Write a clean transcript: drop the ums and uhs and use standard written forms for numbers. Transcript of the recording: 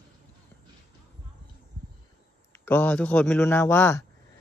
ก็ทุกคนไม่รู้นะว่า